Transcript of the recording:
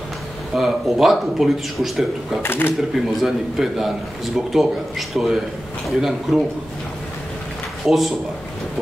Ovakvu političku štetu kakvu mi trpimo zadnjih 5 dana zbog toga što je jedan krug osoba